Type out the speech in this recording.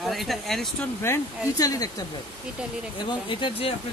আর এটা Ariston brand, ইটালির একটা ব্র্যান্ড। ইটালির একটা। এবং এটার যে আপনি